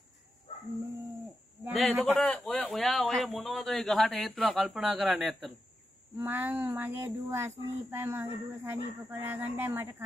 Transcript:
මේ දැන් එතකොට ඔයා ඔය මොනවද ඔය ගහට හේතු වෙලා කල්පනා කරන්නේ ඇත්තටම? මං මගේ දුව අසනීපයි, මගේ දුව සනීප කරා ගන්නයි මට.